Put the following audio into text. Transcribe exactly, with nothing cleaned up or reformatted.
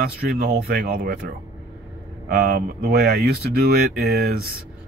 Stream the whole thing all the way through. Um, the way I used to do it is.